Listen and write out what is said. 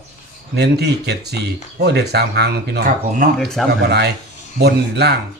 เน้นที่74โอ้ยเด็กสามหางหนึ่งพี่น้อง ครับผมเนาะ เลขสาม กับอะไรบนล่าง